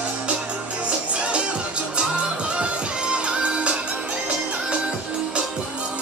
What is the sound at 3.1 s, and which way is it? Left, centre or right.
Music, centre.